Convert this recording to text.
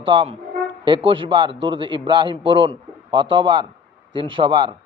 প্রথম 21 বার দুরূদ ইব্রাহিম পড়ুন, অথবা 300 বার।